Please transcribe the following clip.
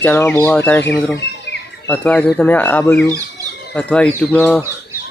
ચેનલમાં બહુ આવતા રહે છે મિત્રો. અથવા જો તમે આ બધું અથવા યુટ્યુબનો.